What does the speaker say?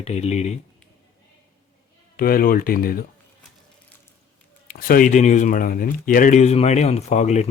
LED 12 ವೋಲ್ಟಿಂದ ಇದು. So ಇದನ್ನು use ಮಾಡೋದಿನಿ. ಎರಡು ಯೂಸ್ ಮಾಡಿ ಒಂದು ಫಾಗ್ ಲೈಟ್.